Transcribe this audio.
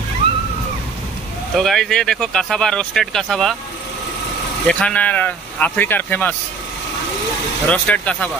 तो गाइस ये देखो cassava, roasted cassava, এখানে আফ্রিকার famous roasted cassava.